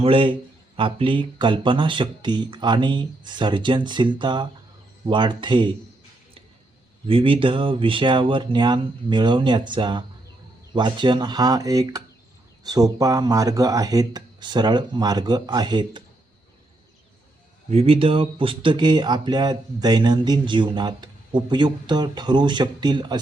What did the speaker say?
मुळे आपली कल्पनाशक्ती आणि सर्जनशीलता वाढते. विविध विषयावर ज्ञान मिळवण्याचा वाचन हा एक सोपा मार्ग आहेत, सरळ मार्ग आहेत. विविध पुस्तके आपल्या दैनंदिन जीवनात उपयुक्त ठरू शकतील.